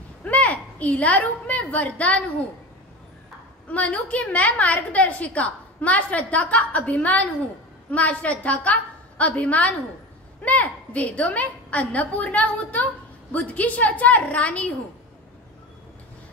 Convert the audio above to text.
मैं ईला रूप में वरदान हूँ। मनु की मैं मार्गदर्शिका, माँ श्रद्धा का अभिमान हूँ, माँ श्रद्धा का अभिमान हूँ। मैं वेदों में अन्नपूर्णा हूँ तो बुद्ध की शौचा रानी हूँ।